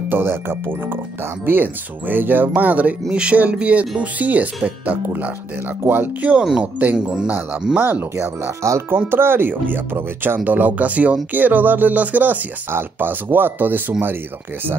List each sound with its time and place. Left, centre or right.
0.1 s speech: right
6.4 s speech: centre
6.8 s speech: right
7.1 s speech: centre
7.7 s speech: right
8.2 s speech: right
8.9 s speech: right